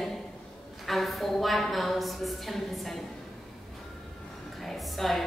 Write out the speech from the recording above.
And for white males, it's 10%. Okay, so